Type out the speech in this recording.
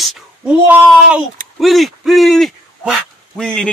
Wow, wih, wih, wih. Wah, wih, ini.